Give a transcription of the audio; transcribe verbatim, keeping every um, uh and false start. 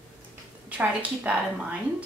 Try to keep that in mind.